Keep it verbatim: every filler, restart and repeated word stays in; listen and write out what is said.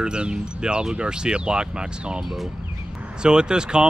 Than the Abu Garcia Black Max combo. So with this combo,